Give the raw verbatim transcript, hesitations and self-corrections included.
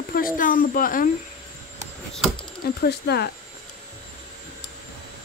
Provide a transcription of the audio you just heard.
Push down the button and push that.